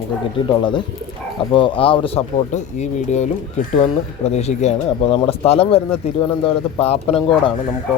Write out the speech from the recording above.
നമുക്ക് കിട്ടിയിട്ടുള്ളത്. അപ്പോൾ ആ ഒരു സപ്പോർട്ട് ഈ വീഡിയോയിലും കിട്ടുമെന്ന് പ്രതീക്ഷിക്കുകയാണ്. അപ്പോൾ നമ്മുടെ സ്ഥലം വരുന്നത് തിരുവനന്തപുരത്ത് പാപ്പനംകോടാണ്. നമുക്ക്